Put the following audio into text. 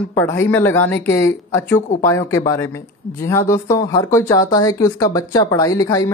पढ़ाई में लगाने के अचूक उपायों के बारे में। जी हाँ दोस्तों, हर कोई चाहता है कि उसका बच्चा पढ़ाई लिखाई में।